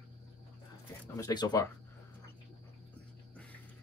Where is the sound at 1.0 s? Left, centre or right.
Centre.